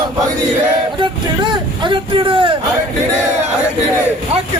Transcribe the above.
பகுதியிலே அகற்றிடு, அகற்றிடு, அகற்றிடு, அகற்றிடு.